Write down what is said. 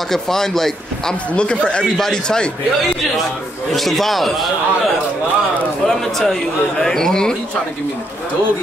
I could find, like, I'm looking for everybody tight. Yo, Idris. What's the vibe? What I'm gonna tell you is, right? You trying to give me the doggy.